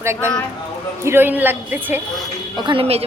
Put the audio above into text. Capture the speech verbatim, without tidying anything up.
একদম হিরোইন লাগতেছে। ওখানে মেজো।